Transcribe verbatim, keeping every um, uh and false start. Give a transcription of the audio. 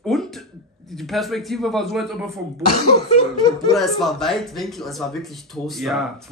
Und die Perspektive war so, als ob er vom Boden geflogen. Bruder, es war Weitwinkel und es war wirklich Toaster. Ja.